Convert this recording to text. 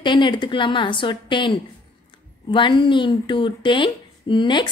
10 எடுத்துக்கலாமா? So 10, 1 into 10. Next.